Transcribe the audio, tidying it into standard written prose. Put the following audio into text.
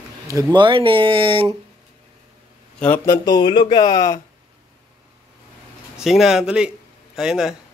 Good morning! Sarap ng tulog ah. Sing na, dali. Kaya na.